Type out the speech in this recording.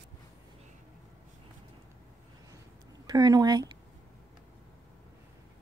Purring away.